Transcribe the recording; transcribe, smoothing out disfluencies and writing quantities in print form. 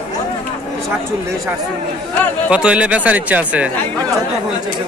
47, 48। কত হইলে বেচার ইচ্ছা আছে?